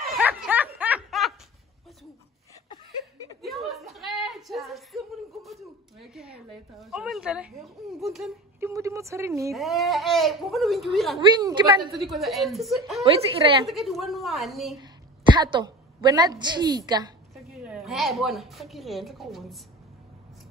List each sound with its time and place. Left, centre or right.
0.1 s snicker: centre
3.4 s a sound: centre
9.5 s speech: centre
11.1 s a woman's voice: centre
11.9 s speech: centre
15.3 s a woman's voice: centre
17.3 s a woman's voice: centre